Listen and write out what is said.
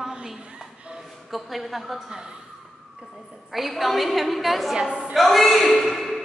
Mommy. Go play with Uncle Tim. Are you filming him, you guys? Yes. Yogi!